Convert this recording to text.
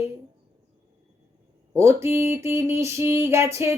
অতীতি নিশি গেছে।